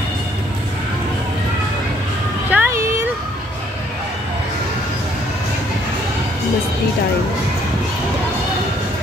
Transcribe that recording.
शाहिल मस्ती टाइम।